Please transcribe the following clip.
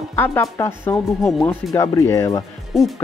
Adaptação do romance Gabriela. O